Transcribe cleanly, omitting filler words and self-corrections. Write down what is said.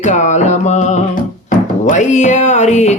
కాలమా, వయ్యారి.